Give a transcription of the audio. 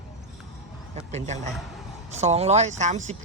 จักเป็นจังได230